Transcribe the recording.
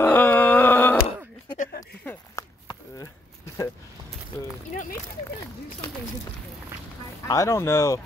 You know, maybe they're going to do something different. I don't know.